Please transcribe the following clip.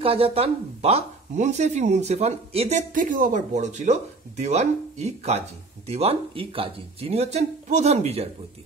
কাজাতান বা মুনসেফ ই মুনসেফান, এদের থেকেও আবার বড় ছিল দেওয়ান ই কাজী। দেওয়ান ই কাজী যিনি হচ্ছেন প্রধান বিচারপতি।